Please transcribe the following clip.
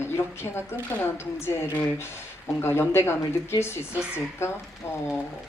이렇게나 끈끈한 동지애를 뭔가 연대감을 느낄 수 있었을까?